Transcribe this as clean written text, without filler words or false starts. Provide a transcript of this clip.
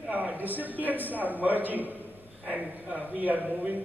Disciplines are merging and we are moving.